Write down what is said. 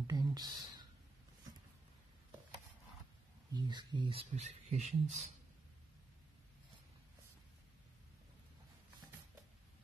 Contents, ये इसकी specifications.